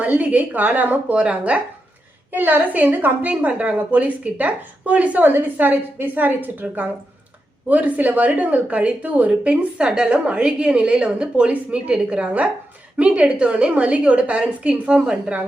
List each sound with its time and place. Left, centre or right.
0.2 s speech: right
2.3 s a woman's voice: right
5.2 s a woman's voice: right